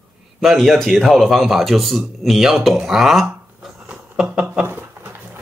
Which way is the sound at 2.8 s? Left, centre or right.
Centre.